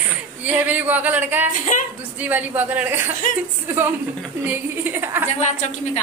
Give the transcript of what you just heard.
ये है मेरी बुआ का लड़का, दूसरी वाली बुआ का लड़का शुभम नेगी। जंगलात चौकी में।